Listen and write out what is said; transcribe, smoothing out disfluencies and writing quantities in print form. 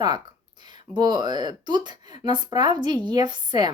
Так. Бо тут насправді є все.